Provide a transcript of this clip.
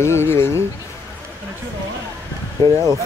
เร็ว